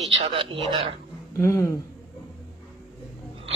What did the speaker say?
Each other either.